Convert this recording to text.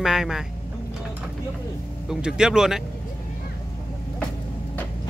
Mai. Tung trực tiếp luôn đấy.